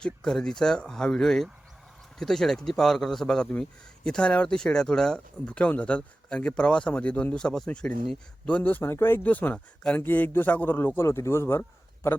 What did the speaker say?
खरेदीचा हा व्हिडिओ आहे. तिथं शेळ्या किती पावर करत असं बघा तुम्ही. इथं आल्यावरती शेळ्या थोड्या भुक्या होऊन जातात, कारण की प्रवासामध्ये 2 दिवसापासून शेळींनी, 2 दिवस म्हणा किंवा एक दिवस म्हणा, कारण की एक दिवस अगोदर लोकल होते दिवसभर, परत.